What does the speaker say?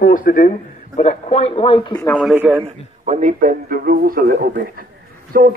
Supposed to do, but I quite like it now and again when they bend the rules a little bit. So.